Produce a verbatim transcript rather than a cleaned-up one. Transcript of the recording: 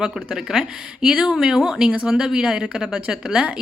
கொடுத்துருக்குறேன். இதுவுமே நீங்கள் சொந்த வீடாக இருக்கிற பட்சத்தில்.